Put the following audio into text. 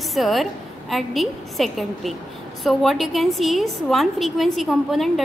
Sir at the second peak. So what you can see is one frequency component.